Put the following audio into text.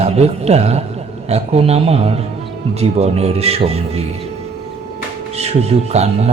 আবেগটা এখন আমার জীবনের সঙ্গী। শুধু কান্না।